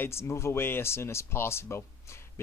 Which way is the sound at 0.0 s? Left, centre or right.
Left.